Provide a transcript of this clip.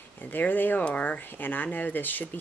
And there they are, and I know this should be